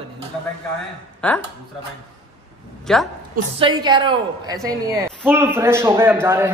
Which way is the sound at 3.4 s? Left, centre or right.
Right.